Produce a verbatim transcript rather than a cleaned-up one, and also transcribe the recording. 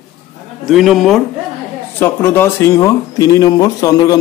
দুই নম্বৰ চক্ৰধ্বজ সিংহ, তিনি নম্বৰ চন্দ্ৰকান্ত।